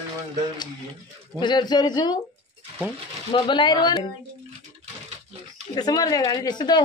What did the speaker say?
कशाला छोरी छू? कोण? म बलाई रे। ते समोर दे गाडी ते सुद्धा।